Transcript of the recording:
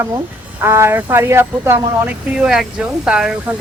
কেমন। আর ফারিয়া আপু তো আমার অনেক প্রিয় একজন, তার ওখান।